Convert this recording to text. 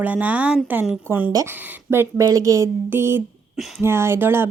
ಅಂತ ಅಂದ್ಕೊಂಡೆ. ಬಟ್ ಬೆಳಗ್ಗೆ ಎದ್ದು ಎದ್ದೊಳೋ.